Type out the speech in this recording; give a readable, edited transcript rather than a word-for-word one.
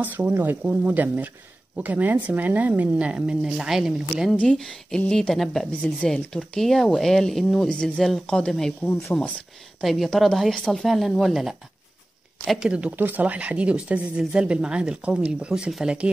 مصر وانه هيكون مدمر. وكمان سمعنا من العالم الهولندي اللي تنبأ بزلزال تركيا وقال انه الزلزال القادم هيكون في مصر. طيب يا ترى ده هيحصل فعلا ولا لا؟ أكد الدكتور صلاح الحديدي أستاذ الزلزال بالمعاهد القومي للبحوث الفلكية.